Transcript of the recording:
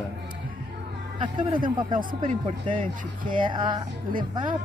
A Câmara tem um papel super importante, que é a levar